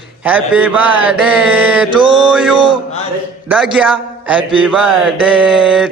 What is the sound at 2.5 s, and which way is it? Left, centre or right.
Mantra, centre.